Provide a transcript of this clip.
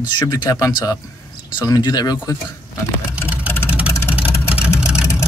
Distributor cap on top. So let me do that real quick. I'll get back to you.